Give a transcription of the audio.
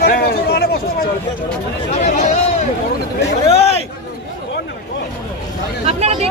আপনারা।